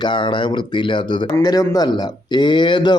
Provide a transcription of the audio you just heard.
കാണാൻ വൃത്തിയില്ലാത്തത്, അങ്ങനെയൊന്നല്ല. ഏത്.